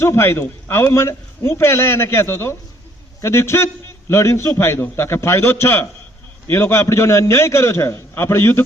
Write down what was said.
શું ફાયદો? હવે મને, હું પહેલા એને કહેતો હતો કે દીક્ષિત, લડીને શું ફાયદો? તો કે ફાયદો જ છે, એ લોકો આપણી જોડે અન્યાય કર્યો છે, આપણે યુદ્ધ.